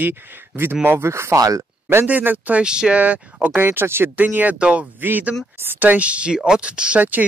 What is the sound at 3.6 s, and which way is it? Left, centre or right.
Speech, right.